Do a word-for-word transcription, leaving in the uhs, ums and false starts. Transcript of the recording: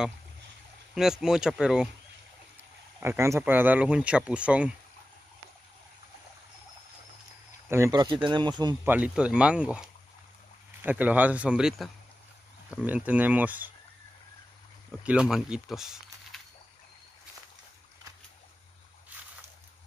No es mucha, pero alcanza para darles un chapuzón. También por aquí tenemos un palito de mango, el que los hace sombrita. También tenemos aquí los manguitos.